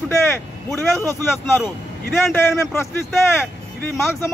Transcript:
3000 వసూలు చేస్తున్నారు. ఇదేంటే మేము ప్రశ్నిస్తే ఇది మాకు.